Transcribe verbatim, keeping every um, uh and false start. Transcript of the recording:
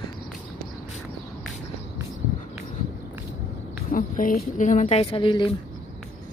Okay, doon naman tayo sa lilim.